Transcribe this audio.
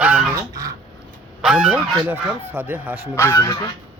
বন্ধুরা চলে আসলাম ছাদে হাঁস মুরগিগুলোকে।